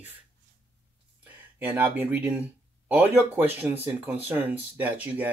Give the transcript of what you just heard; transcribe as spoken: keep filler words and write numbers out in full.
And I've been reading all your questions and concerns that you guys.